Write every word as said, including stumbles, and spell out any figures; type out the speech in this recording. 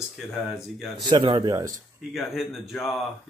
This kid has. He got hit, Seven R B Is. He got hit in the jaw.